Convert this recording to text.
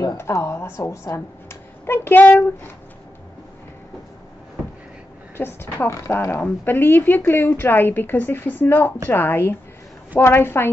Oh, that's awesome. Thank you. Just to pop that on. But leave your glue dry, because if it's not dry, what I find